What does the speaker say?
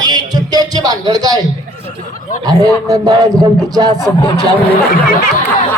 ही चुट्ट्यांची भानगड काय? अरे, नंदाळच गवतीच्या सध्या लावलेली.